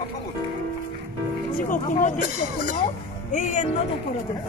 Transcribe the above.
地獄も天国も永遠のところです。